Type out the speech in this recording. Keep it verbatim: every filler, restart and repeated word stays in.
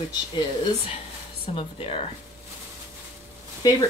Which is some of their favorite.